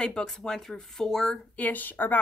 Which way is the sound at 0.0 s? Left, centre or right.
Centre.